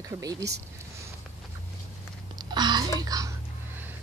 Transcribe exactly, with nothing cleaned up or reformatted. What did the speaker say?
Her babies. Ah, there you go.